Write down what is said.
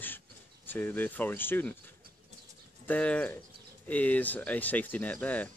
to the foreign students. There is a safety net there.